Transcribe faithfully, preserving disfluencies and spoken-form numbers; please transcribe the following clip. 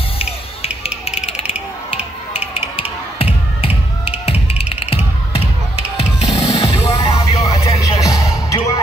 Do I have your attention? Do I